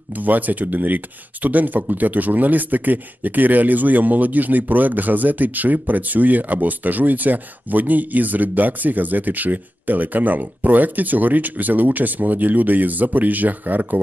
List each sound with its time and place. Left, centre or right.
0.2 s speech: right